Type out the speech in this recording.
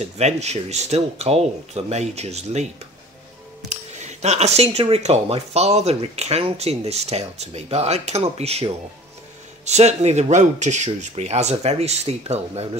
Adventure is still called the Major's Leap. Now, I seem to recall my father recounting this tale to me, but I cannot be sure. Certainly the road to Shrewsbury has a very steep hill known